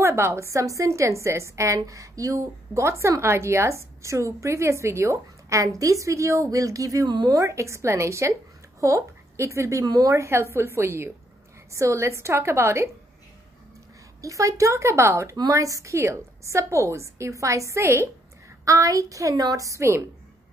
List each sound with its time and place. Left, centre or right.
0.0 s a woman's voice: right
7.1 s speech: right
7.3 s a woman's voice: right
14.2 s a woman's voice: right
15.3 s a woman's voice: right